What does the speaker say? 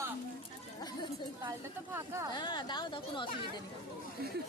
কালটা তো ফাঁকা। হ্যাঁ, দাও দাও, কোনো অসুবিধা নেই।